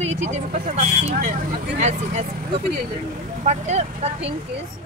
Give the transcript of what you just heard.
ये चीज़ें भी पसंद आती हैं ऐसी ऐसी, तो फिर यही ले लो। But the thing is.